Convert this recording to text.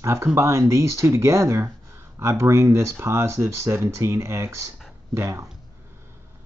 I've combined these two together. I bring this positive 17x down.